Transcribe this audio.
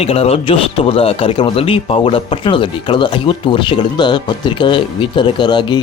ಗಣರಾಜ್ಯೋತ್ಸವದ ಕಾರ್ಯಕ್ರಮದಲ್ಲಿ ಪಾವಗಡ ಪಟ್ಟಣದಲ್ಲಿ ಕಳೆದ 50 ವರ್ಷಗಳಿಂದ ಪತ್ರಿಕಾ ವಿತರಕರಾಗಿ.